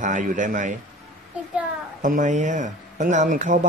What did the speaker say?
คาอยู่ได้ไหม ไม่ได้ ทำไมอ่ะเพราะน้ำมันเข้าบ้าน